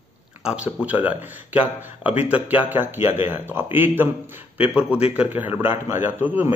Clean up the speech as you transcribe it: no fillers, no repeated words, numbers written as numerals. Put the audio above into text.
आपसे पूछा जाए क्या अभी तक क्या क्या किया गया है, तो आप एकदम पेपर को देख करके हड़बड़ाहट में आ जाते हो कि।